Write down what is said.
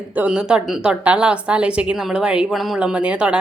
ഒന്ന് തൊട്ടാനുള്ള അവസ്ഥ ആലോചിച്ചേക്ക്, നമ്മൾ വഴി പോണ മുള്ളമ്പന്നിനെ തൊടാൻ.